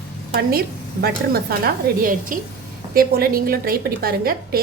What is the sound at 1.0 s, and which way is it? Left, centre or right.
A woman's voice, right.